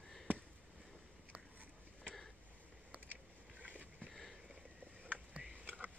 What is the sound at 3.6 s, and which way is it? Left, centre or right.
Boat, right.